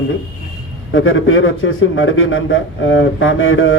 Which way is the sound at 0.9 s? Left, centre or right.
Left.